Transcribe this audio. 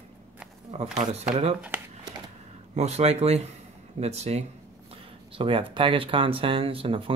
of how to set it up. Most likely, let's see. So we have package contents and the